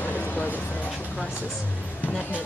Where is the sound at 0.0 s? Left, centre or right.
Left.